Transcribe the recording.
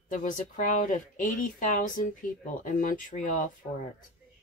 There was a crowd of 80,000 people in Montreal for it.